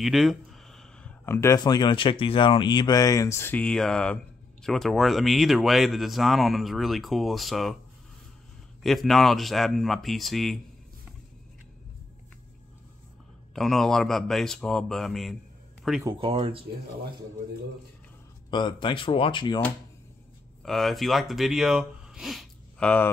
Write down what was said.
You do. I'm definitely going to check these out on eBay and see what they're worth. I mean, either way, the design on them is really cool. So if not, I'll just add them to my PC. Don't know a lot about baseball, but I mean, pretty cool cards. Yeah, I like the way they look. But thanks for watching, y'all. If you like the video,